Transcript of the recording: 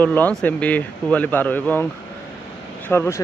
Launch MB Pubali 12 এবং সর্বশেষ।